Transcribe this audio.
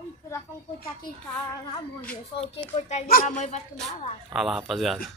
Vamos cortar aquele cara na mão. Eu falou que cortar ele na mão e vai tomar lá. Olha lá, rapaziada.